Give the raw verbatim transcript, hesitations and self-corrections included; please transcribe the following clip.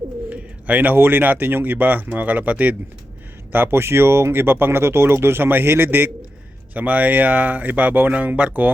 Ay nahuli natin yung iba, mga kalapatid. Tapos yung iba pang natutulog doon sa may helideck, sa may ah, ibabaw ng barko.